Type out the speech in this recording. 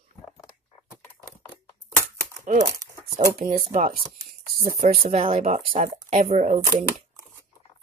Ugh. Let's open this box. This is the first Valet box I've ever opened.